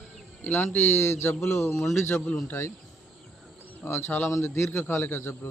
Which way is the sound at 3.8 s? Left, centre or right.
Left.